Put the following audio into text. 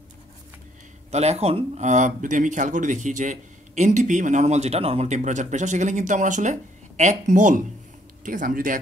তাহলে এখন যদি আমি খেয়াল করে দেখি যে এনটিপি মানে নর্মাল, যেটা normal temperature pressure, সেখানে কিন্তু আমরা আসলে 1 মোল, ঠিক আছে, আমি যদি 1